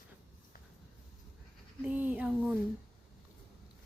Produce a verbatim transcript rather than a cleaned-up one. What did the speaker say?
นี่องุ่น